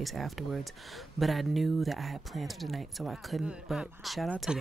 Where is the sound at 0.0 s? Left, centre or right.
Centre.